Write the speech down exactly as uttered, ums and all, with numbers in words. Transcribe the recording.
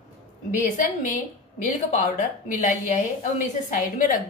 बेसन में milk powder मिला लिया है। अब मैं इसे साइड में रख।